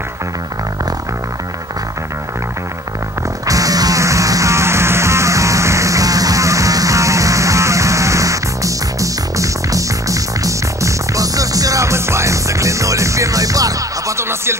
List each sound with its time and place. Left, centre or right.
3.4 s music: right